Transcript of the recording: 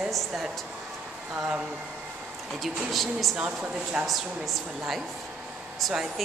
That education is not for the classroom, it's for life. So I think.